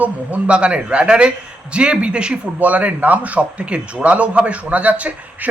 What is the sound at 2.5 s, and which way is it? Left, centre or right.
A man's voice, right.